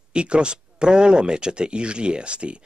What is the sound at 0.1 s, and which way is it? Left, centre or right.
Speech, right.